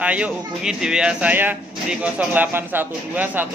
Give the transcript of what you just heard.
Ayo hubungi di WA saya di 0812.